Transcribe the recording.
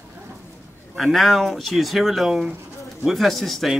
And now she is here alone with her sister.